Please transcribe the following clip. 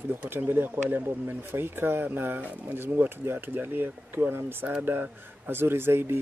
Kuja kuwatembelea kwa wale ambao mmenufaika, na Mwenyezi Mungu atujalie kukiwa na msaada mazuri zaidi.